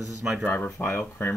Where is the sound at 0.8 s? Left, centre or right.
Left.